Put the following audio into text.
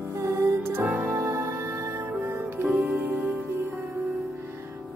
And I will give you.